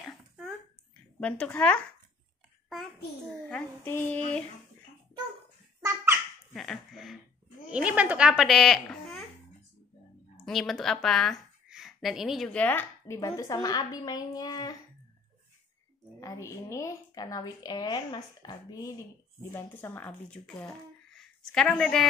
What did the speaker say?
Bentuk hati. Hati. Ini bentuk apa, Dek? Ini bentuk apa? Dan ini juga dibantu sama Abi mainnya. Hari ini karena weekend, Mas Abi dibantu sama Abi juga. Sekarang Dede.